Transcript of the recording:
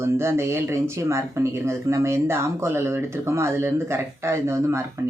வந்து அந்த 7.5 இன்ச்சை மார்க் பண்ணிக்கிறோங்க. அதுக்கு நம்ம எந்த ஆம்கோல் அளவு எடுத்திருக்கோமோ அதுலேருந்து கரெக்டாக இதை வந்து மார்க் பண்ணி.